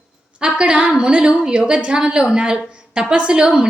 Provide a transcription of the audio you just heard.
అక్కడ మునులు యోగ ధ్యానంలో ఉన్నారు. తపస్సులో.